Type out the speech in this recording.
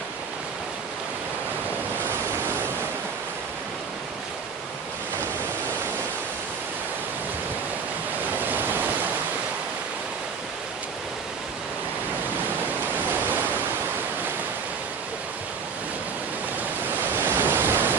(no speech)